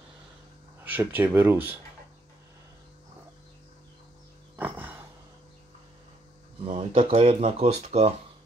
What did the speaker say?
Szybciej by rósł. No i taka jedna kostka.